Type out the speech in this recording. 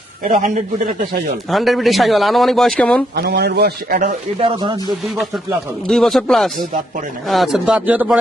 এটা 100 ফিটের একটা সাইওয়াল। 100 ফিটের শাহিওয়াল। আনুমানিক বয়স কেমন? আনুমানের বয়স এটারও ধরেন 2 বছর প্লাস হবে। 2 বছর প্লাস। দাঁত পড়ে না। আচ্ছা, দাঁত যেহেতু পড়ে।